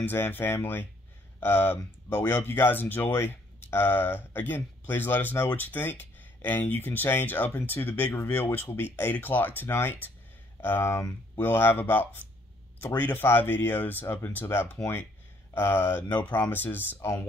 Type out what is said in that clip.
And family. But we hope you guys enjoy. Again, please let us know what you think. And you can change up into the big reveal, which will be 8 o'clock tonight. We'll have about 3 to 5 videos up until that point. No promises on